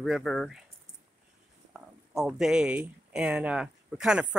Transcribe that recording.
River all day, and we're kind of